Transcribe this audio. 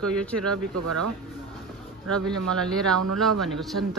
यो चाहिँ रविकोबाट हो। रविले मलाई लिएर आउनु ल भनेको छ नि त।